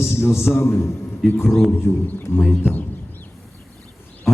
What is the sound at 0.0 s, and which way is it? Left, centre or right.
Speech, left.